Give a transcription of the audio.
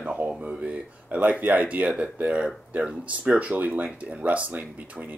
The whole movie. I like the idea that they're spiritually linked and wrestling between